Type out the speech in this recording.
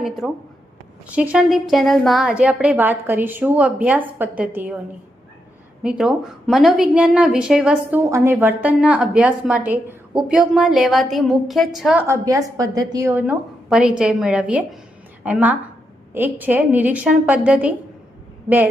મિત્રો, શિક્ષણદીપ ચેનલમાં આજે આપણે વાત કરીશું અભ્યાસ પદ્ધતિઓની. મિત્રો, મનોવિજ્ઞાનના વિષયવસ્તુ અને વર્તનના અભ્યાસ માટે ઉપયોગમાં લેવાતી મુખ્ય છ અભ્યાસ પદ્ધતિઓનો પરિચય મેળવીએ. એમાં એક છે નિરીક્ષણ પદ્ધતિ, બે.